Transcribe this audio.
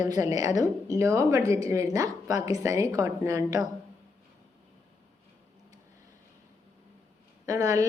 അല്ലേ, അതും ലോ ബഡ്ജറ്റിൽ വരുന്ന പാകിസ്ഥാനി കോട്ടൺ ആണ് കേട്ടോ. നല്ല.